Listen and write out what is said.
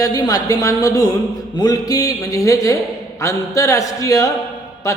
इत्यादी माध्यमांमधून मुलकी म्हणजे हे जे आंतरराष्ट्रीय.